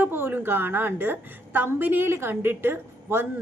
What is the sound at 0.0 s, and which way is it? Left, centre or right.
A woman's voice, right.